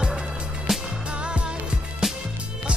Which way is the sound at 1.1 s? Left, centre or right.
Right.